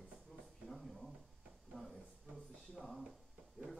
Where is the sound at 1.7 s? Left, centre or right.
Left.